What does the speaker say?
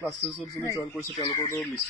ক্লাছেছত যোনে জইন কৰিছে, তেওঁলোকৰতো।